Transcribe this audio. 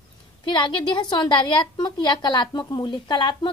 फिर आगे दिया है सौंदर्यात्मक या कलात्मक मूल्य। कलात्मक।